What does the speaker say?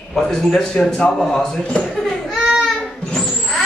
Was ist denn das für ein Zauberhase?